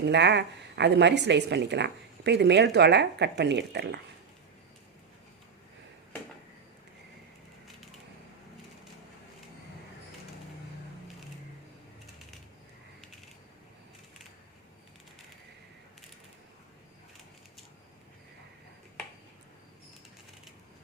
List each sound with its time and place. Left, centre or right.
0.0 s a woman's voice: right